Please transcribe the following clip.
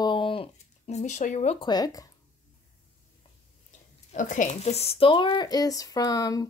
Let me show you real quick. Okay, the store is from